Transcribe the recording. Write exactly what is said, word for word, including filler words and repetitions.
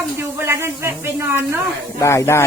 อยู่เวลานั้นแวะไปนอนเนาะ ได้ได้.